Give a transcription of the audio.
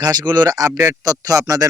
ঘাসগুলোর update তথ্য আপনাদের।